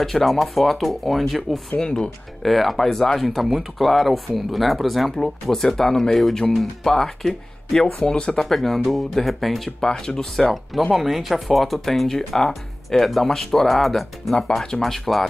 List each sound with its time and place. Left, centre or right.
0.0 s speech: centre
1.8 s speech: centre
2.4 s speech: centre
5.2 s speech: centre
7.8 s speech: left
8.5 s speech: centre
9.8 s speech: centre
10.9 s speech: centre